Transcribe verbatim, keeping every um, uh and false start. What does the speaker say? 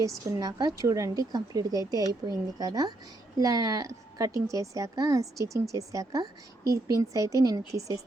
చేసుకున్నాక చూడండి, కంప్లీట్గా అయితే అయిపోయింది కదా. ఇలా కటింగ్ చేశాక, స్టిచ్చింగ్ చేశాక ఈ పిన్స్ అయితే నేను తీసేస్తాను.